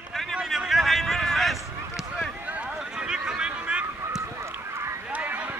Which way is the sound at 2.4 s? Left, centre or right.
Centre.